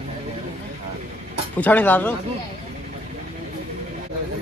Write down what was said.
पूछा नहीं।